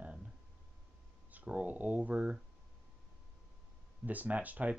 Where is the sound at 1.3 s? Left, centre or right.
Right.